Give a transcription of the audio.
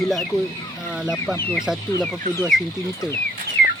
Silap aku 81 82 cm.